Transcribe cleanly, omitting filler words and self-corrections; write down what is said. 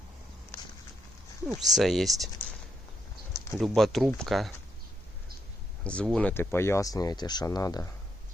Ну, все есть. Люба трубка. Дзвоните, пояснюєте, що надо.